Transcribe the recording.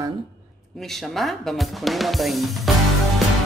נשמע במתכונים הבאים.